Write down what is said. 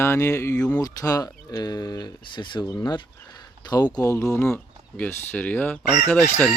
Yani yumurta sesi bunlar. Tavuk olduğunu gösteriyor. Arkadaşlar.